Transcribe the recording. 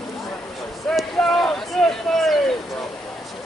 Take down, 50!